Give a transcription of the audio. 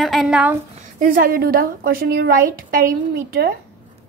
And now this is how you do the question. You write perimeter.